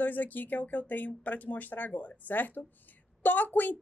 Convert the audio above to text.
Dois aqui, que é o que eu tenho para te mostrar agora, certo? Toco em